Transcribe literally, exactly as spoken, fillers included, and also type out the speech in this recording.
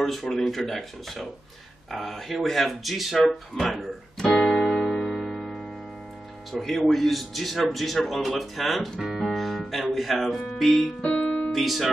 For the introduction. So uh, here we have G sharp minor. So here we use G sharp, G sharp on the left hand, and we have B, D sharp.